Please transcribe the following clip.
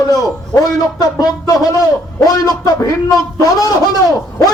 হলেও, ওই লোকটা বৌদ্ধ হলেও, ওই লোকটা ভিন্ন দলের হলেও, ওই